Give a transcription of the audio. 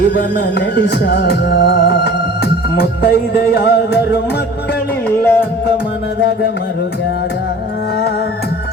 ಜೀವನ ನಡೆಸಾರ. ಮುತ್ತೈದೆಯಾದರೂ ಮಕ್ಕಳಿಲ್ಲ ಅಂತ ಮನದಾಗ ಮರುಗ್ಯಾರ.